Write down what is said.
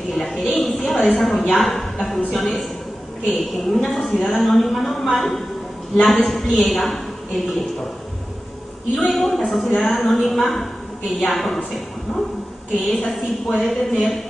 La gerencia va a desarrollar las funciones que en una sociedad anónima normal las despliega el director. Y luego la sociedad anónima que ya conocemos, ¿no? Que esa sí puede tener